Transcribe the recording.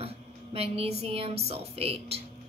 Magnesium sulfate.